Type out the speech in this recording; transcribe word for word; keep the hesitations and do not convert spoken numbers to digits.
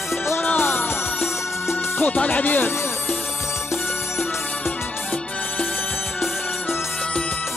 كوطا العديان.